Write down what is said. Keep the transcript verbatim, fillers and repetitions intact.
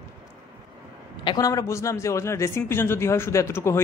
এখন আমরা বুঝলাম যে original racing pigeon যদি হয় শুধু এতটুকু।